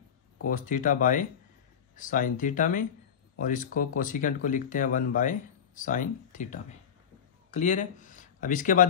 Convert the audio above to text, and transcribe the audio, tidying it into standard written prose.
Cos theta by sine theta में, और इसको कोसिकेंट को लिखते हैं 1 by sine theta में। क्लियर है। अब इसके बाद।